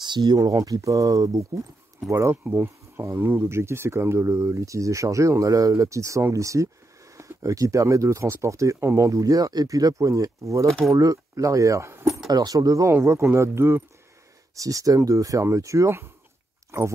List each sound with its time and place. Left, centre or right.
0.0 s speech: right
0.4 s speech: right
12.3 s speech: right
14.6 s speech: right